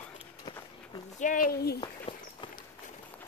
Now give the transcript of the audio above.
Yay!